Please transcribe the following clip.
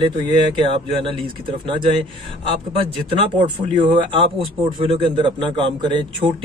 तो ये है कि आप जो है ना लीज की तरफ ना जाएं। आपके पास जितना पोर्टफोलियो है आप उस पोर्टफोलियो के अंदर अपना काम करें। छोटी।